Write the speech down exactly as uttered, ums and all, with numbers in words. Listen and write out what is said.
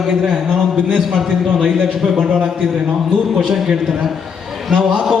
ಆಗಿದ್ರೆ ನಾನೊಂದು ಬಿಸ್ನೆಸ್ ಮಾಡ್ತೀನಿ ಅಂದ್ರೆ ಒಂದು ಐದು ಲಕ್ಷ ರೂಪಾಯಿ ಬಂಡವಾಳ ಹಾಕ್ತಿದ್ರೇನೋ ನೂರು ಕ್ವಶನ್ ಕೇಳ್ತಾರೆ. ನಾವು ಹಾಕೋ.